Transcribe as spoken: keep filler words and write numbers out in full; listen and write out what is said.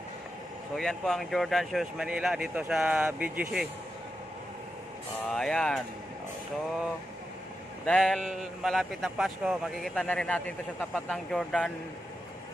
So yan po ang Jordan Shoes Manila dito sa B G C. Oh, ayan. So dahil malapit na Pasko, makikita na rin natin ito sa tapat ng Jordan.